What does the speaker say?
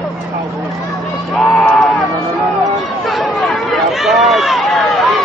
Outside.